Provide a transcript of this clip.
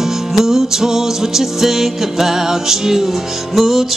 Move towards what you think about you. Move.